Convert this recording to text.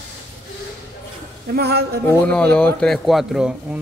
Es más 1, 2, 3, 4. 1,